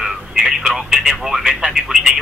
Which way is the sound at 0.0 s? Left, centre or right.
Centre.